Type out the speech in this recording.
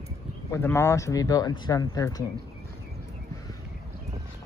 Was demolished and rebuilt in 2013.